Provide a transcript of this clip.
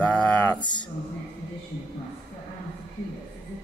That.